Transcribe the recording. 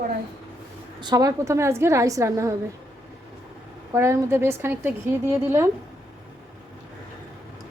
কড়াই। সবার প্রথমে আজকে রাইস রান্না হবে। কড়াইয়ের মধ্যে বেশ খানিকটা ঘি দিয়ে দিলাম।